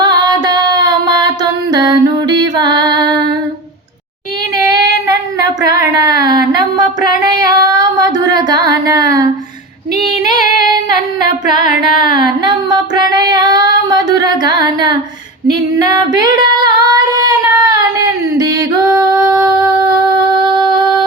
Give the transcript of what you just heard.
ಮಾತೊಂದ ನುಡಿವ. ನೀನೇ ನನ್ನ ಪ್ರಾಣ, ನಮ್ಮ ಪ್ರಣಯ ಮಧುರ ಗಾನ. ನೀನೇ ನನ್ನ ಪ್ರಾಣ, ನಮ್ಮ ಪ್ರಣಯ ಮಧುರ ಗಾನ. ನಿನ್ನ ಬಿಡಲಾರೆ ನಾನೆಂದಿಗೂ.